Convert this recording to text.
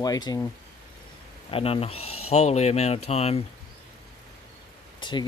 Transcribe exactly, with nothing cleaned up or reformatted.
Waiting an unholy amount of time to